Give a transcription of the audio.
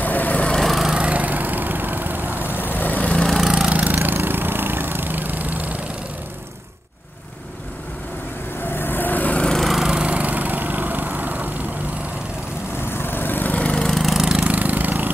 (no speech)